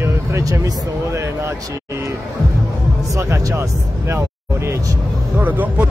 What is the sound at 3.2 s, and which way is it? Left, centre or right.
Speech, right.